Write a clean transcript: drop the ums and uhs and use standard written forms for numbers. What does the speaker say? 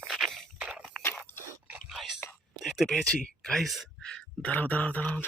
Guys, দেখতে পেয়েছি guys, দাঁড়াও দাঁড়াও দাঁড়াও।